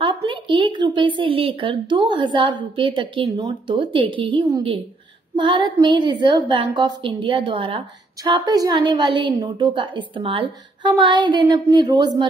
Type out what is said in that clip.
आपने 1 रुपए से लेकर 2000 रुपए तक के नोट तो देखे ही होंगे। भारत में reserve bank of India द्वारा छापे जाने वाले इन नोटों का इस्तेमाल हम आए दिन अपनी रोजमर्रा।